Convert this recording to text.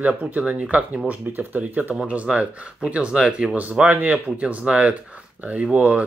Для Путина никак не может быть авторитетом, он же знает, Путин знает его звание, Путин знает его.